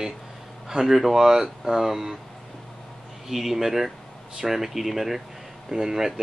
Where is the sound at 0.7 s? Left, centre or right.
Centre.